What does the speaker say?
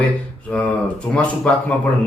ચોમાસુ પાકમાં પણ.